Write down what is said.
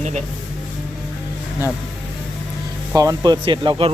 นี่แหละนะครับ พอมันเปิดเสร็จเราก็